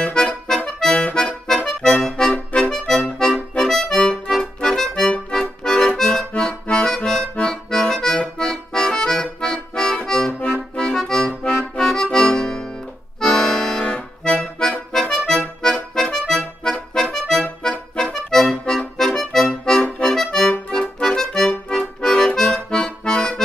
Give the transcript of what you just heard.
(no speech)